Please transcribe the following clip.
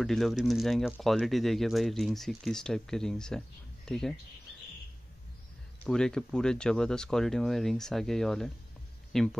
Delivery मिल जाएंगे। आप quality देखिए भाई रिंग्स की, किस टाइप के रिंग्स है, ठीक है। पूरे के पूरे ज़बरदस्त क्वालिटी में रिंग्स आ गए ये वाले।